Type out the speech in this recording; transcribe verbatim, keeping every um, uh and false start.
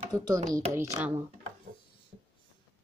Tutto unito, diciamo.